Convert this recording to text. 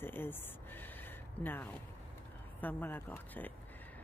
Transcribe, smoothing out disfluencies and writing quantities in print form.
It is now than when I got it.